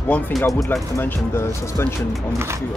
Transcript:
One thing I would like to mention, the suspension on this scooter.